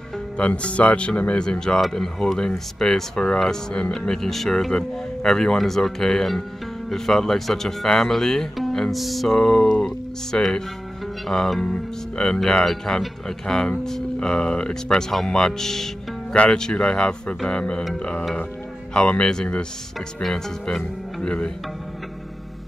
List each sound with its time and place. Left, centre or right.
0.4 s speech: left
1.4 s speech: centre
1.8 s speech: centre
8.9 s music: centre
9.4 s speech: centre
12.4 s speech: centre
14.9 s speech: centre
20.2 s speech: centre
21.2 s speech: left